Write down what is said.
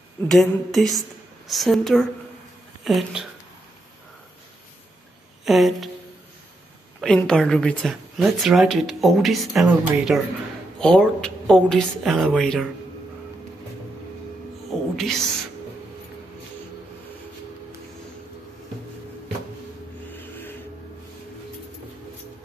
Dentist Center in Pardubice. Let's ride with Otis elevator. Lord Otis elevator. Otis.